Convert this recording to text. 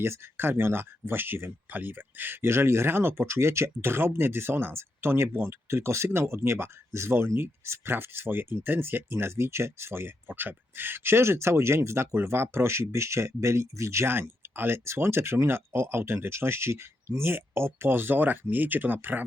Jest karmiona właściwym paliwem. Jeżeli rano poczujecie drobny dysonans, to nie błąd, tylko sygnał od nieba. Zwolnij, sprawdź swoje intencje i nazwijcie swoje potrzeby. Księżyc cały dzień w znaku lwa prosi, byście byli widziani, ale słońce przypomina o autentyczności, nie o pozorach. Miejcie to naprawdę.